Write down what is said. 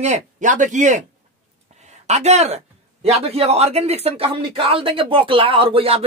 याद रखिए, अगर याद रखिएगा ऑर्गेनिक रिएक्शन का हम निकाल देंगे बोकला और वो याद।